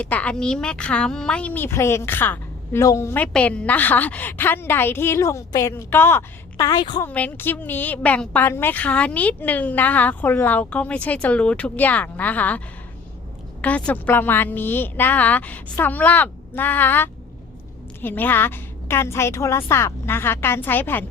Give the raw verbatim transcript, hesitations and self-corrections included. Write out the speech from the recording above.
แต่อันนี้แม่ค้าไม่มีเพลงค่ะ ลงไม่เป็นนะคะ ท่านใดที่ลงเป็นก็ใต้คอมเมนต์คลิปนี้แบ่งปันแม่ค้านิดนึงนะคะ คนเราก็ไม่ใช่จะรู้ทุกอย่างนะคะ ก็จะประมาณนี้นะคะสำหรับนะคะ เห็นไหมคะ การใช้โทรศัพท์นะคะ การใช้แผน